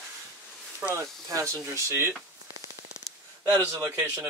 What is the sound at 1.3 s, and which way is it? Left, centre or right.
Speech, right.